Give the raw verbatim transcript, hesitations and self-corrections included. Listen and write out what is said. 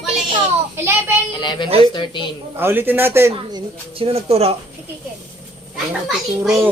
Eleven. eleven plus thirteen. Ah, ulitin natin. Sino nagturo? Si Kikel. Walang nagtuturo.